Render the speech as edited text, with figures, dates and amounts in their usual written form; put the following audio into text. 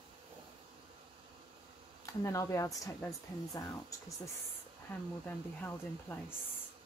And then I'll be able to take those pins out because this hem will then be held in place.